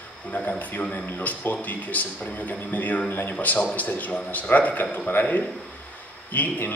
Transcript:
Una canción en Los Poti, que es el premio que a mí me dieron el año pasado, este año se lo dan a Serrat y canto para él. Y en